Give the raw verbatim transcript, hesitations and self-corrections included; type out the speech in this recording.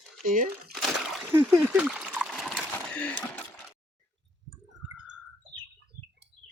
Ayan.